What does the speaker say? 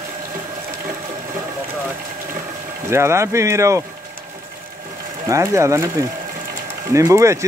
زیادہ نہ پیویں رہو۔ میں زیادہ نہ پیویں۔ نیمبو وچ۔